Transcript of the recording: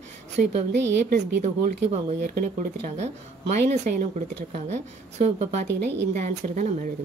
So இப்போ வந்து a plus b the whole cube அவங்க ஏற்கனவே கொடுத்துட்டாங்க, மைனஸ் சைனும் கொடுத்துட்ருக்காங்க. ஸோ இப்போ பார்த்தீங்கன்னா இந்த ஆன்சர் தான் நம்ம எழுதணும்.